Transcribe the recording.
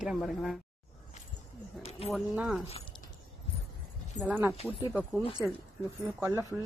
பாருங்களேன். ஒன்றா இதெல்லாம் நான் கூட்டி இப்போ குமிச்சது. இது ஃபுல்லு கொல்லை ஃபுல்லாக.